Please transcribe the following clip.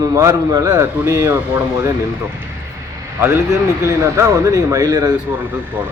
மார்பு மேலே துணியை போடும் போதே நின்றோம். அதுக்கு நிற்கலைன்னா தான் வந்து நீங்கள் மயிலிறகு சூரணத்துக்கு போகணும்.